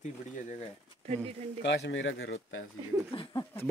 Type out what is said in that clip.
बढ़िया जगह है, ठंडी ठंडी। काश मेरा घर होता है ऐसी जगह।